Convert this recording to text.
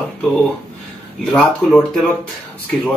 तो रात को लौटते वक्त उसकी।